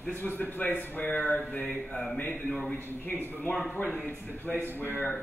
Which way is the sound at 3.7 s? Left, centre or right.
Left.